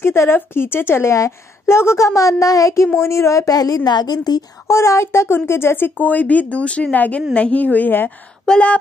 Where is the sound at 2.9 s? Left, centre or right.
Left.